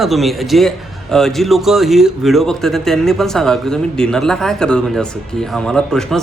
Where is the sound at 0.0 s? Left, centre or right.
Centre.